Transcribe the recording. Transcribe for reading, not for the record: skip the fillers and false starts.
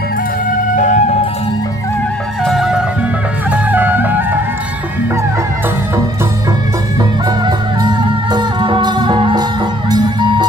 (no speech)